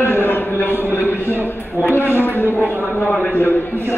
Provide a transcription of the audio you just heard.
En 200 de course maintenant avec.